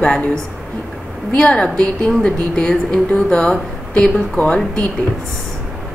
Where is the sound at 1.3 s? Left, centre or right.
Left.